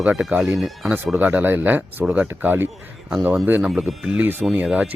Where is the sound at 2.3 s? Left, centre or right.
Right.